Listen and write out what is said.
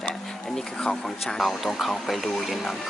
และนี่คือของของฉันเราต้องเข้าไปดูอย่างนั้น